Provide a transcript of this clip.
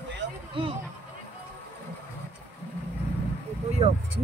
Tuyok.